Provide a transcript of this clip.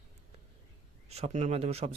স্বপ্নের মাধ্যমে সব।